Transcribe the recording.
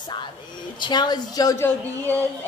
Savage. Now it's JoJo Diaz.